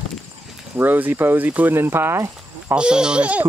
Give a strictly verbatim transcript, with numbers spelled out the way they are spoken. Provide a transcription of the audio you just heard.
Rosie Posey Pudding and Pie, also known as Pooh.